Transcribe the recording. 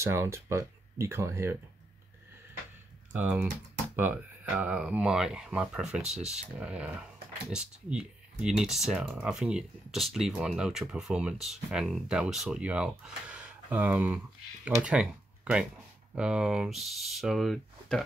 Sound, but you can't hear it. But my preference is you need to set. I think you just leave on ultra performance, and that will sort you out. Okay, great. So that.